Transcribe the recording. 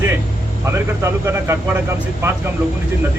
જે અમીરગઢ તાલુકાના કાકવાડા ગામ સહિત 5 ગામ લોકોની જે નદી